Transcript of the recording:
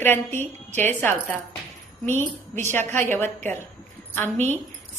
क्रांती, जय सावता. मी विशाखा यवतकर. आम्ही.